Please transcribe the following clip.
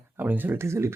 அப்படின்னு சொல்லிட்டு.